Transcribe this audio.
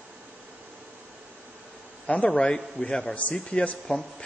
On the right, we have our CPS pump.